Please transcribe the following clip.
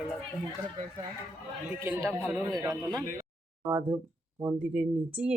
লাগবে। বিকেলটা ভালো হয়ে গেল না? মাধব মন্দিরের নিচেই।